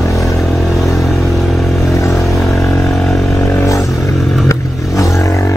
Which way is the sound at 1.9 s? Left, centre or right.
Left.